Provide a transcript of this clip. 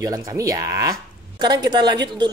Jualan kami ya. Sekarang kita lanjut untuk